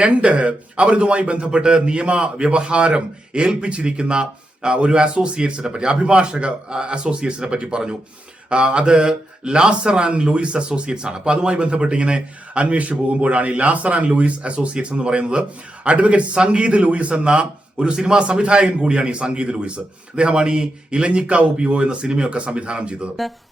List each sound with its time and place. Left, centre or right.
0.0 s speech: right
12.7 s a man's voice: right
16.0 s a man's voice: right
21.8 s speech: right